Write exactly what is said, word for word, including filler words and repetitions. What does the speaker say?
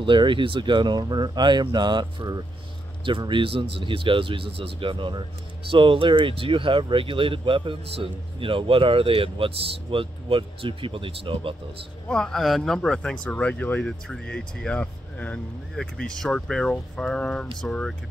Larry, he's a gun owner. I am not, for different reasons, and he's got his reasons as a gun owner. So, Larry, do you have regulated weapons, and you know, what are they, and what's what what do people need to know about those? Well, a number of things are regulated through the A T F, and it could be short-barreled firearms, or it could